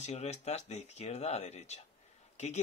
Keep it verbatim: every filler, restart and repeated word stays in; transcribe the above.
Y restas de izquierda a derecha. ¿Qué quiere